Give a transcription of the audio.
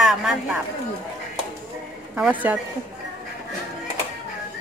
Mantap. Awas jatuh.